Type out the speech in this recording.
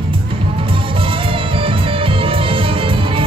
(no speech)